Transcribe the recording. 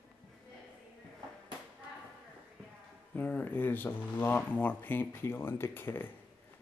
There is a lot more paint peel and decay.